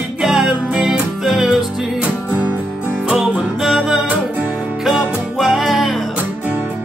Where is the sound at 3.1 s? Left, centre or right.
Centre.